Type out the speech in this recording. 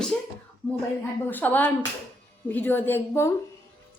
Mobile ঘাঁটবো, সবার video দেখবো।